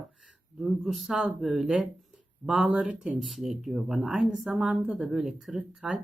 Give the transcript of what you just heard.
Duygusal böyle bağları temsil ediyor bana. Aynı zamanda da böyle kırık kalp.